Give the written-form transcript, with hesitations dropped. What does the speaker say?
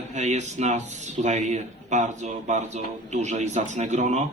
Jest nas tutaj bardzo, bardzo duże i zacne grono.